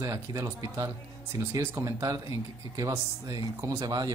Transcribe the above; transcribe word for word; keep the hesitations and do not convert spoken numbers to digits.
De aquí del hospital. Si nos quieres comentar en qué, qué vas, en cómo se va a llevar.